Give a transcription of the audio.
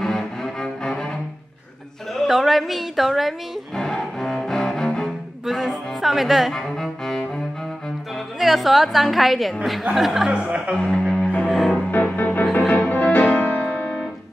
哆来咪，哆来咪，不是上面对，那个手要张开一点。